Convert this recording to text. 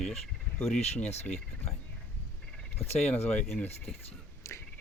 У рішення своїх питань. Оце я називаю інвестиції.